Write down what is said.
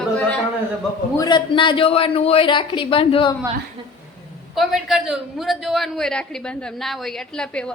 મુહૂર્ત ના જોવાનું હોય રાખડી બાંધવામાં. કોમેન્ટ કરજો, મુહૂર્ત જોવાનું હોય રાખડી બાંધવામાં? ના હોય. એટલા.